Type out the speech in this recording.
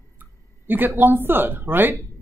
You get 1/3, right?